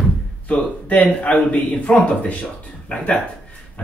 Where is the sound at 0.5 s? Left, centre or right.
Left.